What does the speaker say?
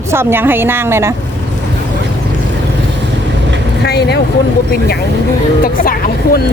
ซ่อมหยังให้นางเลยนะ ใครแล้วคนบ่เป็นหยังอยู่ตั้งสามคน